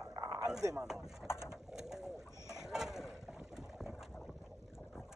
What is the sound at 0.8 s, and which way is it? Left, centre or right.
Speech, centre.